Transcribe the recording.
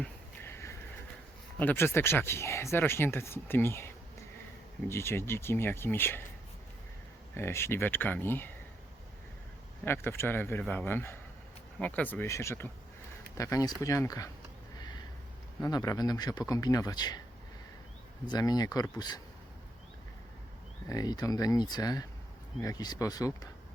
Ale to przez te krzaki, zarośnięte tymi, widzicie, dzikimi jakimiś śliweczkami. Jak to wczoraj wyrwałem, okazuje się, że tu taka niespodzianka. No dobra, będę musiał pokombinować. Zamienię korpus i tą dennicę w jakiś sposób.